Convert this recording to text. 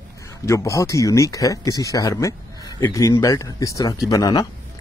जो बहुत ही यूनिक है किसी शहर में एक ग्रीन बेल्ट इस तरह की बनाना।